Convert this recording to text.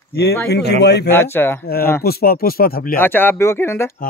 ये इनकी वाइफ है। अच्छा, हाँ। पुष्पा थपलियाल। अच्छा, आप भी वो क्या? हाँ।